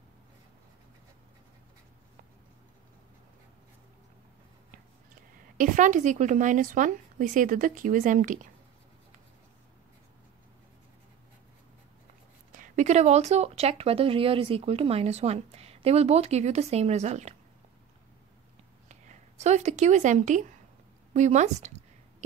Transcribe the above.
If front is equal to -1, we say that the queue is empty. We could have also checked whether rear is equal to -1. They will both give you the same result. So if the queue is empty, we must